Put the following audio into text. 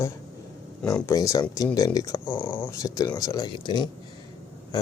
6 point something dan dia cut off. Settle masalah kita ni.